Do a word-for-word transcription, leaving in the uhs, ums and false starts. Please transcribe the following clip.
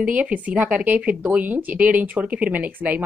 दी है, फिर सीधा करके फिर दो इंच डेढ़ इंच छोड़ के फिर मैंने एक सिलाई।